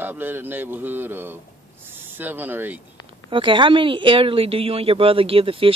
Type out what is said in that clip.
Probably in the neighborhood of 7 or 8. Okay, how many elderly do you and your brother give the fish